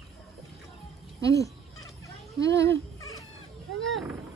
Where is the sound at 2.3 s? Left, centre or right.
Centre.